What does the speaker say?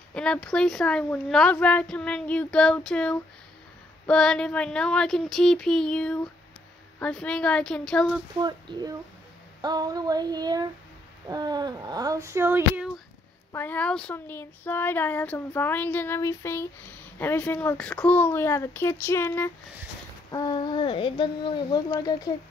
In a place I would not recommend you go to, but if I know I can TP you, I think I can teleport you all the way here. I'll show you my house from the inside. I have some vines and everything. Everything looks cool. We have a kitchen. It doesn't really look like a